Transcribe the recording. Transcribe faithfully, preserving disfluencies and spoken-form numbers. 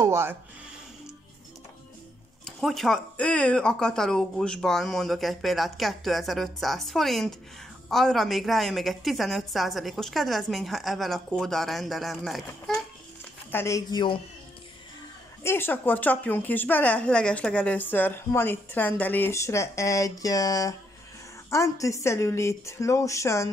Szóval, hogyha ő a katalógusban, mondok egy példát, kétezer-ötszáz forint, arra még rájön még egy tizenöt százalékos kedvezmény, ha ezzel a kóddal rendelem meg. Hm, elég jó. És akkor csapjunk is bele, legeslegelőször van itt rendelésre egy uh, anti-cellulite lotion.